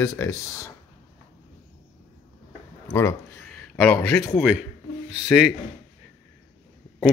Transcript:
S. Voilà. Alors, j'ai trouvé. C'est